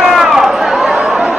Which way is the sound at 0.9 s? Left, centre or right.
Centre.